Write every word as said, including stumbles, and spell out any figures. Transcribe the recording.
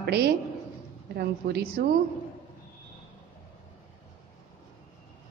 આપણે રંગ પૂરીશું.